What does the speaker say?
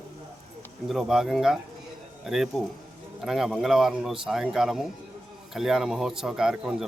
ఇందులో భాగంగా రేపు అనగా మంగళవారం రోజు సాయంకాలము కళ్యాణ మహోత్సవ కార్యక్రమం.